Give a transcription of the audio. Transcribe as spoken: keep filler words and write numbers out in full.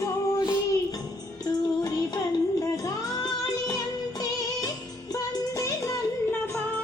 ಓಡಿ ತೂರಿ ಬಂದ ಗಾಳಿಯಂತೆ ಬಂದೆ ನನ್ನ.